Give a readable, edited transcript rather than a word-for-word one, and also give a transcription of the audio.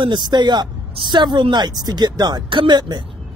To stay up several nights to get done. Commitment.